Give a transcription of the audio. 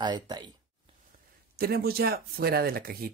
a detalle. Tenemos ya fuera de la cajita.